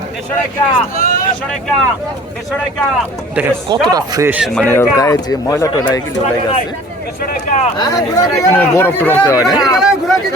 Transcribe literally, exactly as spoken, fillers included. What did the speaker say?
দেখেন কতটা ফ্রেশ, মানে ওর গায়ে যে ময়লা টয়লা এগুলো লেগে আছে, কোনো বরফ টরফ দেওয়া হয় নাই।